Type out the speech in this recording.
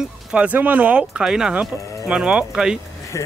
Fazer o manual, cair na rampa, manual, cair.